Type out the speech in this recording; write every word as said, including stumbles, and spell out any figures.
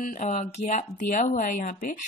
दिया हुआ है यहाँ पे।